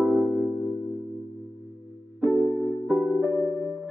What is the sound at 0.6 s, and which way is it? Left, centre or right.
Music, left.